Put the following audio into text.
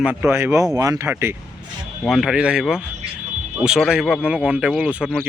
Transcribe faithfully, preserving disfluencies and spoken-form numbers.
মাত্ৰ আহিব one thirty. One থাৰ্টিত আহিব। ওচৰত আহিব আপোনালোক, অন টেবুল ওচৰত মই।